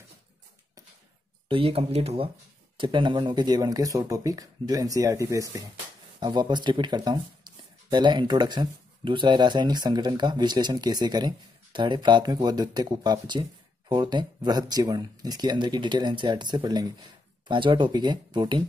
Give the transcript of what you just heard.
तो ये कंप्लीट हुआ चैप्टर नंबर 9 के जैवाणु के 100 टॉपिक जो NCERT base पे है। अब वापस रिपीट करता हूँ। पहला इंट्रोडक्शन, दूसरा है रासायनिक संगठन का विश्लेषण कैसे करें, थर्ड है प्राथमिक व द्वितीयक उपापचय, फोर्थ है वृहद जीवाणु, इसके अंदर की डिटेल NCERT से पढ़ लेंगे। पांचवा टॉपिक है प्रोटीन।